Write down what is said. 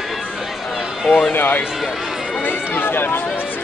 Or no, I guess he's got.